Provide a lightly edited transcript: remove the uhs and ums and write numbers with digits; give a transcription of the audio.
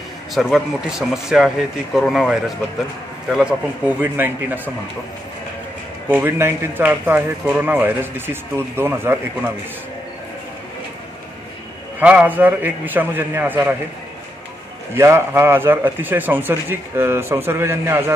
सर्वात मोठी समस्या आहे ती कोरोना व्हायरसबद्दल. त्यालाच आपण कोविड-19 असं म्हणतो. कोविड-19चा अर्थ आहे corona virus disease 2019. हा आजार एक विषाणूजन्य आजार आहे. हा आजार अतिशय संसर्गजन्य आजार.